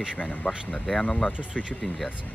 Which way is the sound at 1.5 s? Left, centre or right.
Left.